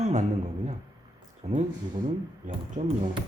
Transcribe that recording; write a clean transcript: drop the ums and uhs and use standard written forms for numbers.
맞는 거고요. 저는 이거는 0.0.